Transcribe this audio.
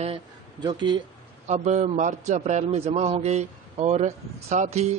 जो कि अब मार्च अप्रैल में जमा होंगे और साथ ही।